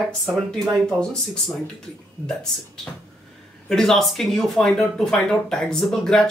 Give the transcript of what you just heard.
79,693. That's it. It is asking you to find out taxable gratuity.